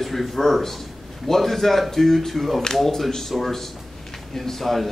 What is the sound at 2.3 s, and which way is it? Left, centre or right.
Speech, centre.